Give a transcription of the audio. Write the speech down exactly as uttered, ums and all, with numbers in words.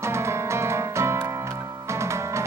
(no speech)